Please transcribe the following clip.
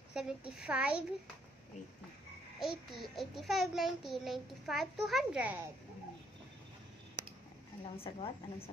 75, 80. 80, 85, 90, 95, 200. Anong sagot? Anong sagot?